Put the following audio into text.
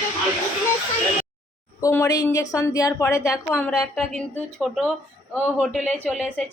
কোমরে ইঞ্জেকশন দেওয়ার পরে দেখো আমরা একটা কিন্তু ছোট হোটেলে চলে এসেছি।